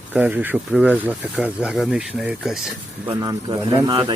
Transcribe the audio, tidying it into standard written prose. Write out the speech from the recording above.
Каже, що привезла така загранична якась бананка, Бананка. Гренада.